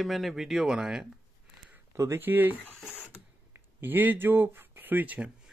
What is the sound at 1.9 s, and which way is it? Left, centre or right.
Speech, right.